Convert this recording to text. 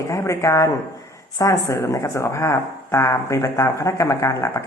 ให้บริการ สร้างเสริมนะครับสุขภาพตามเป็นไปตามคณะกรรมการหลักประ